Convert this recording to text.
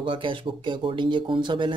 होगा cash book के according ये कौन सा बैलेंस।